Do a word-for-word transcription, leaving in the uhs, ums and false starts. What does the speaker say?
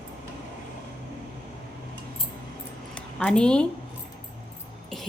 आणि.